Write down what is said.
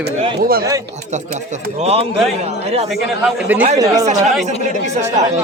আস্তে আস্তে আস্তে আস্তে। এবার নিচে।